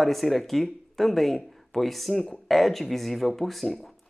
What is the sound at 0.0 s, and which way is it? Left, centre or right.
Speech, centre.